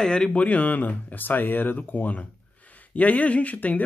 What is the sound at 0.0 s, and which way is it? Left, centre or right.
Speech, centre.